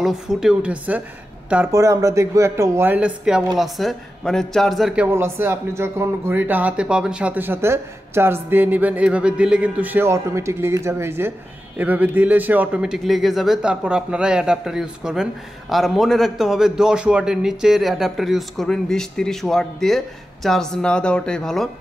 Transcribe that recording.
ফুটে উঠেছে। তারপরে আমরা দেখব একটা ওয়্যারলেস কেবল আছে, মানে চার্জার কেবল আছে। আপনি যখন ঘড়িটা হাতে পাবেন সাথে সাথে চার্জ দিয়ে নেবেন। এইভাবে দিলে কিন্তু সে অটোমেটিক লেগে যাবে। এই যে এভাবে দিলে সে অটোমেটিক লেগে যাবে। তারপর আপনারা অ্যাডাপ্টার ইউজ করবেন। আর মনে রাখতে হবে 10 ওয়াটের নিচের অ্যাডাপ্টার ইউজ করবেন, 20-30 ওয়াট দিয়ে চার্জ না দেওয়াটাই ভালো।